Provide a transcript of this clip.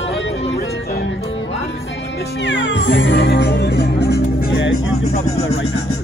Yeah, you can probably do that right now.